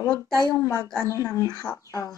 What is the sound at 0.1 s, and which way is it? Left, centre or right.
Speech, right.